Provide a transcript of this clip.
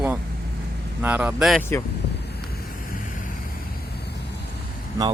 На Радехів. На